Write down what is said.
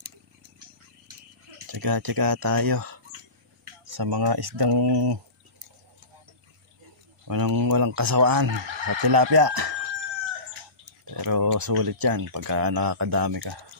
Tiyaga-tiyaga tayo sa mga isdang walang kasawaan sa tilapia. Pero sulit yan pagka nakakadami ka.